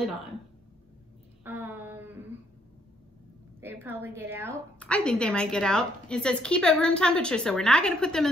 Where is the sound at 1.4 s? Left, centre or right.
Centre.